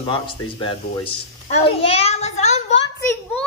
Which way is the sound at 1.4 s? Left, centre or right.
Left.